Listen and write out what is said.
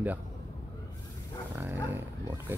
Được. Đấy, một cái.